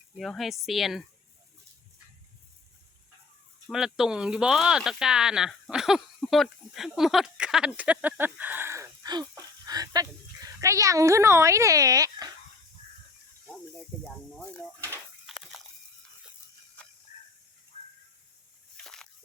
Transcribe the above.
เดี๋ยวให้เซียน มันละตุงอยู่บ่ตะกร้าน่ะ หมดกัด แต่กระยังคือน้อยแท้ มันได้กระยังน้อยเนาะ